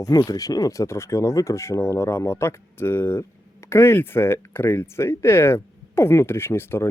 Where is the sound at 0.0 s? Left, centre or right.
Left.